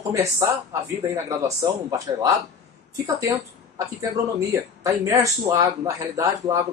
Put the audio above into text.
Começar a vida aí na graduação, no bacharelado, fica atento. Aqui tem agronomia, está imerso no agro, na realidade do agro.